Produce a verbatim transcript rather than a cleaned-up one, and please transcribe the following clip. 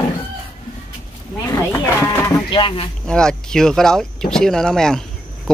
Mấy Mỹ không chịu ăn hả? Nó là chưa có đói, chút xíu nữa nó mới ăn.